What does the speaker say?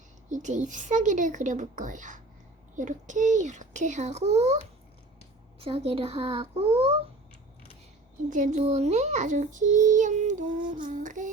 이제 ip사귀를 그려볼 거예요. 이렇게 이렇게 하고 ip사귀를 하고 이제 눈에 아주 귀염둥하게.